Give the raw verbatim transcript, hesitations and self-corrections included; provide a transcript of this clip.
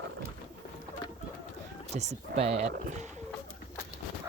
เจ็ดสิบแปด